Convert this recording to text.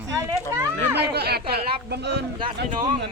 หรือไม่ก็อาจจะบังเอิญ ญาติพี่น้อง